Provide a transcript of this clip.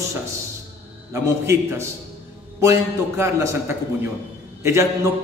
Las monjitas pueden tocar la Santa Comunión. Ellas no.